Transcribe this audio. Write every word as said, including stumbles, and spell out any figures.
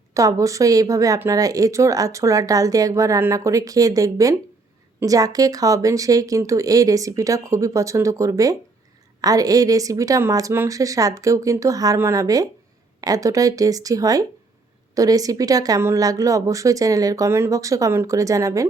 তো অবশ্যই এইভাবে আপনারা এঁচোড় আর ছোলার ডাল দিয়ে একবার রান্না করে খেয়ে দেখবেন, যাকে খাওয়াবেন সেই কিন্তু এই রেসিপিটা খুবই পছন্দ করবে। আর এই রেসিপিটা মাছ মাংসের স্বাদকেও কিন্তু হার মানাবে, এতটাই টেস্টি হয়। তো রেসিপিটা কেমন লাগলো অবশ্যই চ্যানেলের কমেন্ট বক্সে কমেন্ট করে জানাবেন।